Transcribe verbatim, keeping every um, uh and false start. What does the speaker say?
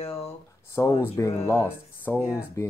On Souls being lost, drugs. Yeah. souls being